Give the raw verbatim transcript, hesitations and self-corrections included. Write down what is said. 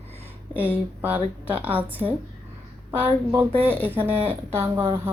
এই পার্কটা আছে। পার্ক বলতে এখানে টাঙ্গুয়ার।